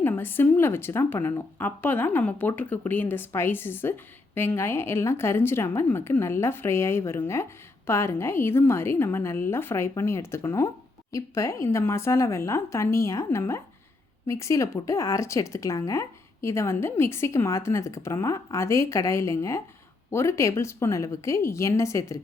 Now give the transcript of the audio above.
நம்ம சிம்மில் வச்சு தான் பண்ணணும். அப்போ தான் நம்ம போட்டிருக்கக்கூடிய இந்த ஸ்பைசஸ்ஸு, வெங்காயம் எல்லாம் கரிஞ்சிடாமல் நமக்கு நல்லா ஃப்ரை ஆகி வருங்க. பாருங்கள், இது மாதிரி நம்ம நல்லா ஃப்ரை பண்ணி எடுத்துக்கணும். இப்போ இந்த மசாலாவெல்லாம் தனியாக நம்ம மிக்சியில் போட்டு அரைச்சி எடுத்துக்கலாங்க. இதை வந்து மிக்சிக்கு மாற்றினதுக்கப்புறமா அதே கடாயிலங்க 1 டேபிள் ஸ்பூன் அளவுக்கு எண்ணெய் சேர்த்துருக்கேன்.